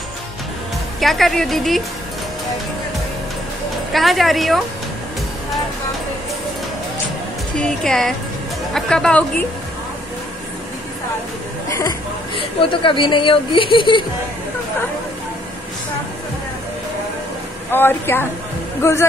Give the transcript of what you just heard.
क्या कर रही हो दीदी? कहाँ जा रही हो? ठीक है, अब कब आओगी? वो तो कभी नहीं होगी। और क्या गुलशन।